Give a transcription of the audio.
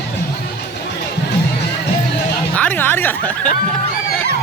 ஆடுங்க ஆடுங்க.